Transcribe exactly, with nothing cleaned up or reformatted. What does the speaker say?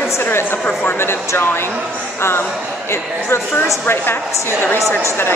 Consider it a performative drawing. Um, it refers right back to the research that I